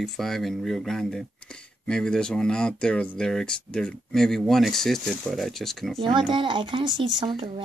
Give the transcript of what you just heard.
5 in Rio Grande. Maybe there's one out there, or there maybe one existed, but I just couldn't find out. You know what, Dad? I kind of see some of the